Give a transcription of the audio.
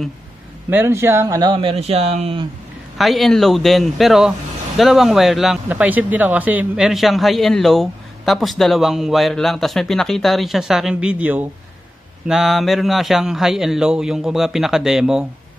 Meron siyang high and low din, pero dalawang wire lang. Napaisip din ako kasi meron siyang high and low tapos dalawang wire lang. Tapos may pinakita rin siya sa aking video na meron nga siyang high and low, yung kumbaga pinaka-demo.